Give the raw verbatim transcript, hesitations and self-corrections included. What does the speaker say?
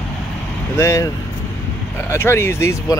And then I, I try to use these when